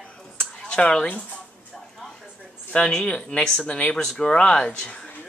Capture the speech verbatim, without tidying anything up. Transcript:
Charlie. Found you next to the neighbor's garage.